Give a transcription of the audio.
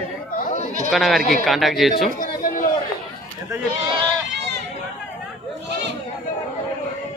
ముక్కన్న గారికి కాంటాక్ట్ చేయొచ్చు.